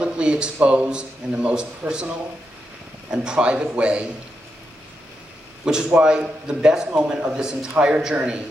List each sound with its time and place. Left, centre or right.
0.0 s speech: centre
5.9 s speech: centre